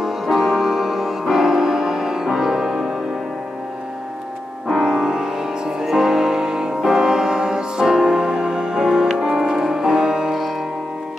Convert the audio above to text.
Do thy work. We take the sacrament.